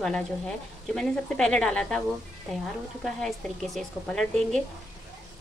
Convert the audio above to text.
वाला जो है, जो मैंने सबसे पहले डाला था, वो तैयार हो चुका है। इस तरीके से इसको पलट देंगे।